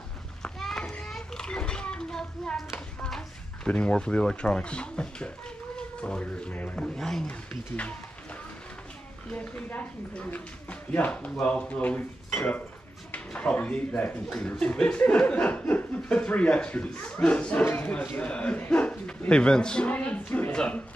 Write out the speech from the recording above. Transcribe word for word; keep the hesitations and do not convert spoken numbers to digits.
Dad, may I just monkey have no clue how much it costs? Bidding war for the electronics. It's all yours, man. I am P T. You have three vacuum cleaners. Yeah, well, no, we've got probably eight vacuum cleaners, but, but three extras. Hey, Vince. What's up?